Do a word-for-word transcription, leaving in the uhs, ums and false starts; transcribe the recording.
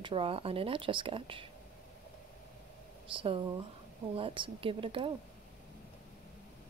Draw on an Etch-a-Sketch. So let's give it a go.